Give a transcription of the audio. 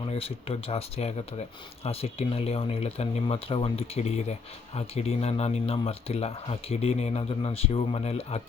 ಅವನಿಗೆ ಸಿಟ್ಟು ಜಾಸ್ತಿ ಆಗುತ್ತದೆ. ಆ ಸಿಟ್ಟಿನಲ್ಲಿ ಅವನು ಹೇಳುತ್ತಾನೆ, ನಿಮ್ಮ ಹತ್ರ ಒಂದು ಕಿಡಿ ಇದೆ, ಆ ಕಿಡಿನ ನಾನು ಇನ್ನೂ ಮರ್ತಿಲ್ಲ. ಆ ಕಿಡಿನ ಏನಾದರೂ ನಾನು ಶಿವು ಮನೇಲಿ.